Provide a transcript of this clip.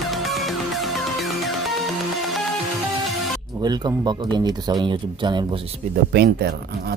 Welcome back again dito sa aking YouTube channel, Boss Speed the Painter. Ang